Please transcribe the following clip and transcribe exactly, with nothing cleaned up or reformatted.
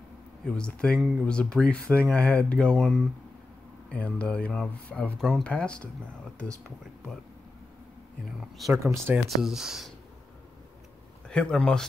It was a thing. It was a brief thing I had going, and, uh, you know, I've, I've grown past it now at this point. But, you know, circumstances, Hitler must.